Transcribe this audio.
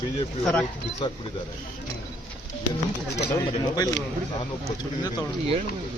BJP ಬಿಸಾಕ್ಬಿಟ್ಟಿದ್ದಾರೆ. ನಾನು.